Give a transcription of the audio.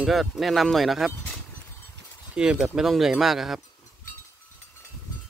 ก็แนะนำหน่อยนะครับ ที่แบบไม่ต้องเหนื่อยมากอะครับ